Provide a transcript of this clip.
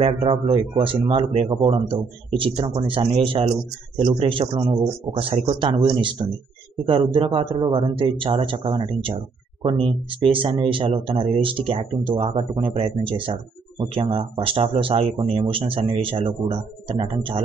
బ్యాక్డ్రాప్లో ఎక్కువ సినిమాలు లేకపోవడంతో ఈ చిత్రం కొన్ని సన్నివేశాలు తెలుగు ప్రేక్షకులను ఒక సరికొత్త అనుభూతిని ఇస్తుంది. ఇక రుద్ర పాత్రలో వరుణ్ తేజ్ చాలా చక్కగా నటించాడు. కొన్ని స్పేస్ సన్నివేశాల్లో తన రియలిస్టిక్ యాక్టింగ్తో ఆకట్టుకునే ప్రయత్నం చేశాడు. ముఖ్యంగా ఫస్ట్ హాఫ్లో సాగే కొన్ని ఎమోషనల్ సన్నివేశాల్లో కూడా తన నటన చాలా.